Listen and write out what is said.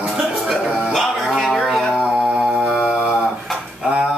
That's better. Louder, I can't hear you.